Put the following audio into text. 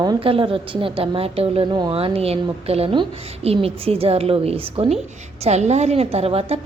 Brown colour వచ్చిన టమాటోలను, onion ముక్కలను ఈ మిక్సీ జార్లో వేసుకొని చల్లారిన తర్వాత.